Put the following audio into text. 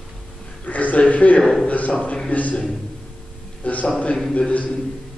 Because they feel there's something missing. There's something that isn't.